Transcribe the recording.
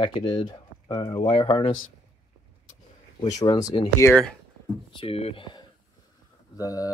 Jacketed wire harness, which runs in here to the